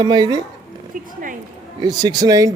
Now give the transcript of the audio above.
అమ్మా ఇది 690. 690.